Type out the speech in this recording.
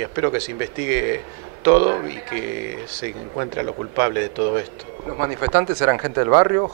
Espero que se investigue todo y que se encuentre a los culpables de todo esto. ¿Los manifestantes eran gente del barrio?